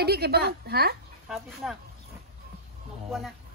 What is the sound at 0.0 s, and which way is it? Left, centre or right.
Speech, right.